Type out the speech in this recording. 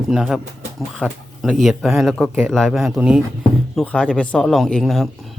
นะครับผมขัดละเอียดไปให้แล้วก็แกะลายไปให้ตัวนี้ ลูกค้าจะไปเซาะร่องเองนะครับ